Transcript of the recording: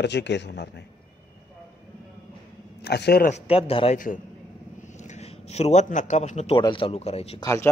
Case होणार नाही. असं रस्त्यात धरायचं, सुरुवात नकापासून तोडायला चालू करायची, खालच्या.